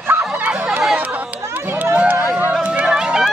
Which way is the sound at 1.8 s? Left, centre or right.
Right.